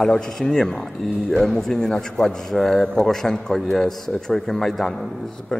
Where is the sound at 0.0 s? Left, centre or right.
Centre.